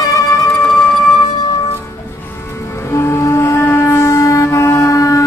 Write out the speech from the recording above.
(no speech)